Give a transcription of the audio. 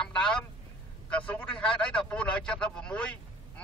ដើមកស៊ូនេះហេតុអីដល់476។